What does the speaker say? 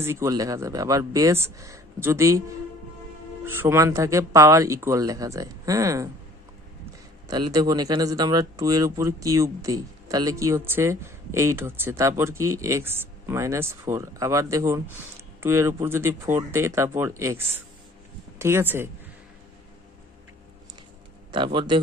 Equal লেখা যাবে। আবার বেস যদি সমান থাকে, পাওয়ার ইকুয়াল লেখা যায়। হ্যাঁ, তাহলে দেখুন, এখানে যদি আমরা টু এর উপর কিউব দিই, তাহলে কি হচ্ছে? এইট হচ্ছে। তারপর কি? X minus four. আবার দেখুন, টু এর উপর যদি ফোর দেই, তারপর এক্স, ঠিক আছে? তারপর দেখুন।